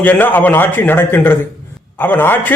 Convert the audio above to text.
என்ன அவன் ஆட்சி நடக்கின்றது. அவன் ஆட்சி.